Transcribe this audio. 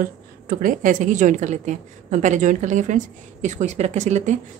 टुकड़े ऐसे ही जॉइंट कर लेते हैं। तो हम पहले जॉइंट कर लेंगे फ्रेंड्स, इसको इस पर रख के सिल लेते हैं।